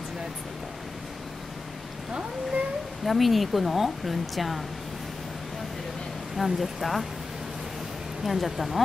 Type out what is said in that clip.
じのやつとか。なんで？闇に行くの？ルンちゃん。病んでるね。病んじゃった？病んじゃったの？